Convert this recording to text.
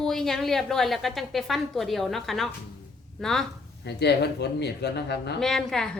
อีหยังเรียบร้อยแล้วก็จังไปฟันตัวเดียวเนาะค่ะเนาะ เนาะ ให้เจ้เพิ่นผลมีดก่อนนะครับเนาะ แม่นค่ะ